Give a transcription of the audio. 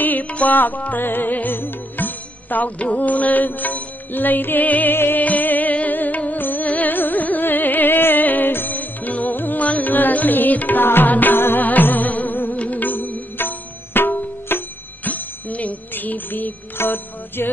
ꯄꯥꯛꯇ ꯇꯥꯎꯗꯨꯅ ꯂꯩꯔꯦ ꯅꯣꯡꯃ ꯂꯂꯤꯇꯥꯅ ꯅꯤꯡꯊꯤꯕꯤ ꯐꯖ।